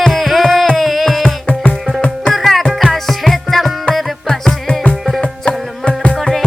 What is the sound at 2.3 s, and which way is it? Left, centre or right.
Music, centre.